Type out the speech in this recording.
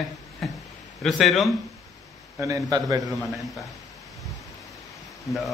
Rusei room, ne enpa do bedroom ne enpa. Endo